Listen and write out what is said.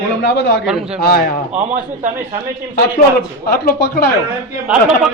આ બધો આગળ. હા. આમાં શું તમે સમિતિમાં આટલો આટલો પકડાયો. આટલો.